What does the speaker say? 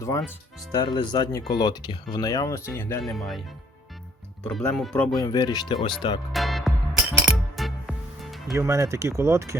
Advance стерли задні колодки, в наявності ніде немає. Проблему пробуємо вирішити ось так. Є в мене такі колодки.